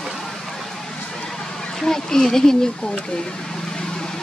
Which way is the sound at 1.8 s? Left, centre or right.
Centre.